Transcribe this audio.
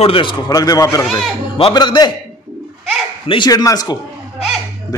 छोड़ दे इसको, रख दे वहां पे, रख दे वहां पे, रख दे, नहीं छेड़ना इसको।